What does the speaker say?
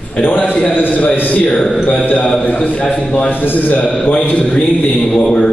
I don't actually have this device here, but it just actually launched. This is going to the green theme of what we're